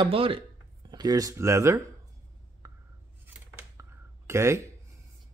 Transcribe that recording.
I bought it. Here's leather. Okay.